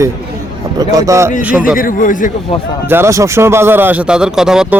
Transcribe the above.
আপনার কথা সুন্দর। যারা সবসময় বাজারে আসে তাদের কথাবার্তা।